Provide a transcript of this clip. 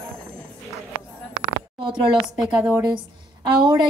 Nosotros los pecadores, ahora.